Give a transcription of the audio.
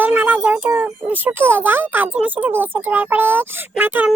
মাথা যেহেতু শুকিয়ে যায়, তার জন্য শুধু বৃহস্পতিবার করে মাথার।